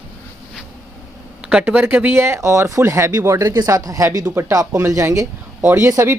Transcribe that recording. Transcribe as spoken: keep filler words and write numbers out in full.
Cutwork भी है और full heavy border के साथ हैवी दुपट्टा आपको मिल जाएंगे। और ये सभी।